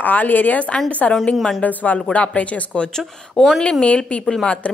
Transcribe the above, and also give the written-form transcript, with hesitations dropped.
All areas and surrounding mandals వాళ్ళు కూడా apply చేసుకోవచ్చు. Only male people మాత్రమే.